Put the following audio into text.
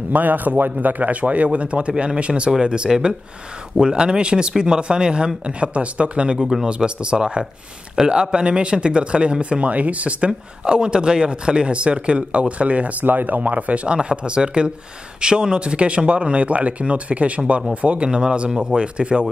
ما ياخذ وايد من ذاكره عشوائية، وإذا انت ما تبي animation نسوي لها disable. وال animation speed مرة ثانية هم نحطها stock لأن Google knows best الصراحة. ال app animation تقدر تخليها مثل ما هي system، أو انت تغيرها تخليها circle أو تخليها slide أو ما اعرف إيش. أنا احطها circle. show notification bar، انه يطلع لك ال notification bar من فوق، انه ما لازم هو يختفي أو.